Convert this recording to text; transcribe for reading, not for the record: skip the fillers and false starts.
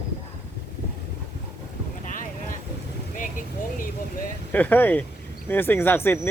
ธรรมดาเห็นไหมล่ะเมฆที่โค้งหนีผมเลย เฮ้ย นี่สิ่งศักดิ์สิทธิ์